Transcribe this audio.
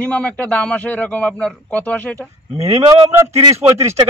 Minimum একটা দাম আসে এরকম আপনার কত আসে এটা? মিনিমাম আপনার 30-35 টাকা।